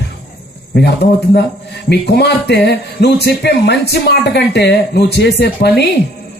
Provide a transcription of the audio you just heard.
మీకు అర్థమవుతుందా? మీ కుమార్తె నువ్వు చెప్పే మంచి మాట కంటే నువ్వు చేసే పని.